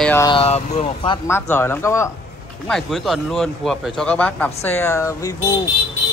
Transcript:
Mưa một phát mát giỏi lắm các bác ạ. Đúng ngày cuối tuần luôn, phù hợp để cho các bác đạp xe vi vu.